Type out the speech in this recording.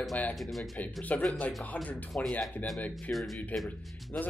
My academic papers. So I've written like 120 academic peer-reviewed papers, and those